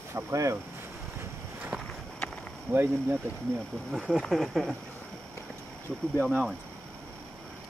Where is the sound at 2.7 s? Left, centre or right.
Right.